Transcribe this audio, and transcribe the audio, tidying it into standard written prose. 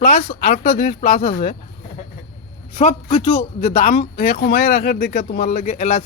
Plus আরেকটা জিনিস plus আছে, সব কিছু যে দাম হে কমায় রাখার দিকে তোমার লাগে এলাচ।